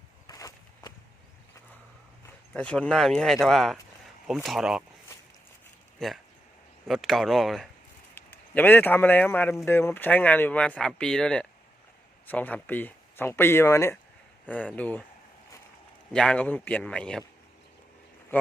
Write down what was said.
แต่ชนหน้ามีให้แต่ว่าผมถอดออก เนี่ย รถเก่านอกเลย ยังไม่ได้ทำอะไรครับมาเดิมๆครับใช้งานอยู่ประมาณ3 ปีแล้วเนี่ย2-3 ปี2 ปีประมาณเนี้ย ดู ยางก็เพิ่งเปลี่ยนใหม่ครับ